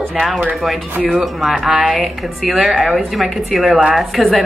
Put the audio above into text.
Now we're going to do my eye concealer. I always do my concealer last because then